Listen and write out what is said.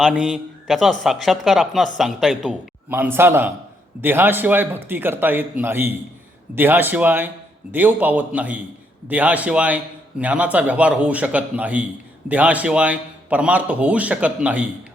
आणि त्याचा साक्षात्कार आपणास सांगता येतो. माणसाला देहाशिवाय भक्ती करता येत नाही, देहाशिवाय देव पावत नाही, देहाशिवाय ज्ञानाचा व्यवहार होऊ शकत नाही, देहाशिवाय परमार्थ होऊ शकत नाही.